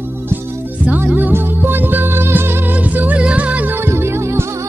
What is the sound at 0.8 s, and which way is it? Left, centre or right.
Music, right.